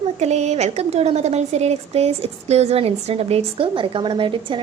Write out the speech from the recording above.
மக்களே, welcome to நம்ம Tamil serial express. Exclusive and instant அப்டேட்ஸ்க்கு மறக்காம நம்ம யூடியூப் சேனல்.